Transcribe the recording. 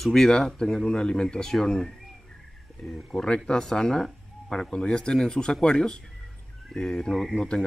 Su vida tengan una alimentación correcta, sana, para cuando ya estén en sus acuarios no tengan.